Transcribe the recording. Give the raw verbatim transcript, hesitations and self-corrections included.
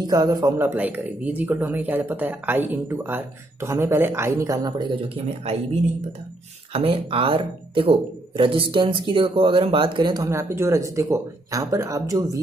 का अगर formula apply करें, V is equal to हमें क्या पता है, आई इंटू are, तो हमें पहले आई निकालना पड़ेगा जो कि हमें आई भी नहीं पता। हमें आर, देखो रेजिस्टेंस की देखो अगर हम बात करें तो हम यहाँ पे जो देखो यहाँ पर आप जो वी।